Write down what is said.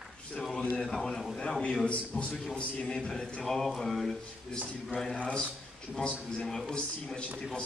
Juste avant de donner la parole à Robert, oui, pour ceux qui ont aussi aimé Planet Terror, le style Grindhouse, je pense que vous aimerez aussi Machete.